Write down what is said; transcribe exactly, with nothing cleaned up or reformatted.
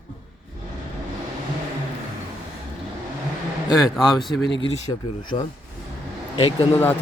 Evet, A B S beni giriş yapıyoruz şu an. Ekranda da.